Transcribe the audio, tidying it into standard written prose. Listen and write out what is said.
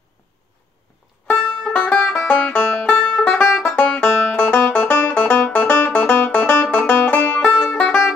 (no speech)